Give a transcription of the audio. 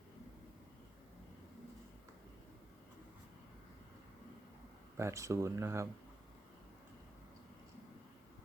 80นะครับ